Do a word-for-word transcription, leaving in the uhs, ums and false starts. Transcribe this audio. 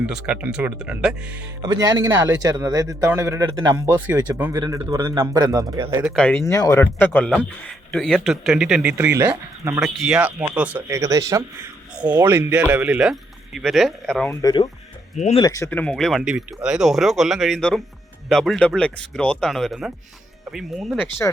Windows curtains കൊടുത്തിട്ടുണ്ട്. അപ്പോൾ ഞാനിങ്ങനെ ആലോചിച്ചായിരുന്നു, അതായത് ഇത്തവണ ഇവരുടെ അടുത്ത് നമ്പേഴ്സ് ചോദിച്ചപ്പം ഇവരുടെ അടുത്ത് പറഞ്ഞ നമ്പർ എന്താണെന്നറിയാം? അതായത് കഴിഞ്ഞ ഒരൊറ്റ കൊല്ലം, year twenty twenty ത്രീയിൽ നമ്മുടെ കിയ മോട്ടോഴ്സ് ഏകദേശം ഹോൾ ഇന്ത്യ ലെവലിൽ ഇവർ അറൗണ്ട് ഒരു മൂന്ന് ലക്ഷത്തിന് മുകളിൽ വണ്ടി വിറ്റു. അതായത് ഓരോ കൊല്ലം കഴിയുന്തോറും double double X growth ആണ് വരുന്നത്. അപ്പോൾ ഈ മൂന്ന് ലക്ഷം.